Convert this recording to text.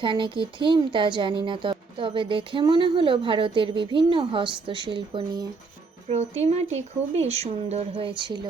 এখানে কি থিম তা জানি না, তবে দেখে মনে হলো ভারতের বিভিন্ন হস্তশিল্প নিয়ে। প্রতিমাটি খুবই সুন্দর হয়েছিল।